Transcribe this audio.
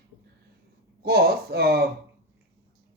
Cos.